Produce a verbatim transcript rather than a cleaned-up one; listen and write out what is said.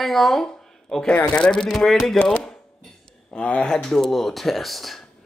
On. Okay, I got everything ready to go. I had to do a little test.